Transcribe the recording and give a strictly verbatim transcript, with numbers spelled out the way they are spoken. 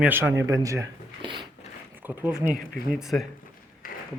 Mieszanie będzie w kotłowni, w piwnicy.